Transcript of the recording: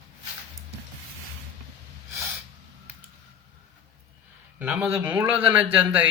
நமது மூலதன சந்தை.